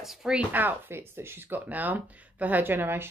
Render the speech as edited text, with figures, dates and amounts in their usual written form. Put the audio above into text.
That's 3 outfits that she's got now for her Generation.